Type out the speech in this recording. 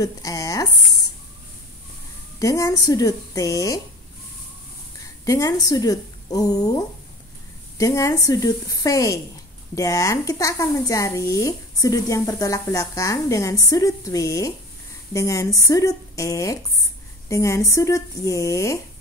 S dengan sudut T, dengan sudut U, dengan sudut V. Dan kita akan mencari sudut yang bertolak belakang dengan sudut W, dengan sudut X, dengan sudut Y,